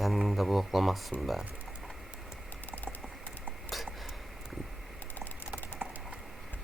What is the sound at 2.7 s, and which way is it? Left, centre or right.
Typing, left.